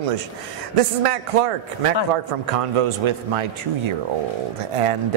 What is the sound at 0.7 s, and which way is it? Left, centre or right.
Speech, right.